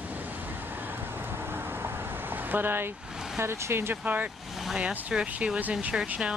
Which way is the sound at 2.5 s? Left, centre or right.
Right.